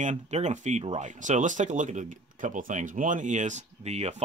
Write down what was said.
They're going to feed right. So let's take a look at a couple of things. One is the